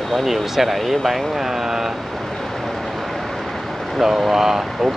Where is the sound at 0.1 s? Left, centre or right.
Centre.